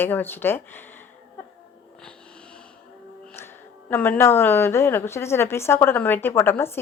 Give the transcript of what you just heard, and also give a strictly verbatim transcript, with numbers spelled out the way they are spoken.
வேக வச்சுட்டேன். நம்ம என்ன ஒரு இது எனக்கு சின்ன சின்ன பீஸாக கூட நம்ம வெட்டி போட்டோம்னா.